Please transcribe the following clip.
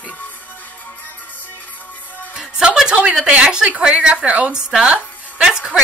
Someone told me that they actually choreograph their own stuff. That's crazy.